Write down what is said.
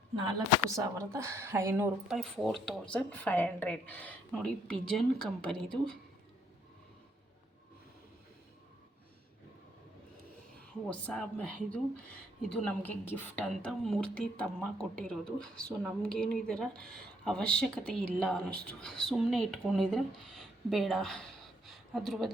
4500 ರೂಪಾಯಿ, 4500. ನೋಡಿ, ಪಿಜನ್ ಕಂಪನಿದು ಹೊಸ ಇದು. ಇದು ನಮಗೆ ಗಿಫ್ಟ್ ಅಂತ ಮೂರ್ತಿ ತಮ್ಮ ಕೊಟ್ಟಿರೋದು. ಸೊ ನಮಗೇನು ಇದರ ಅವಶ್ಯಕತೆ ಇಲ್ಲ ಅನ್ನಿಸ್ತು. ಸುಮ್ಮನೆ ಇಟ್ಕೊಂಡಿದ್ರೆ ಬೇಡ, ಅದ್ರ ಬದಲು.